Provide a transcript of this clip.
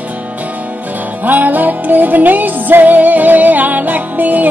I like living easy, I like being.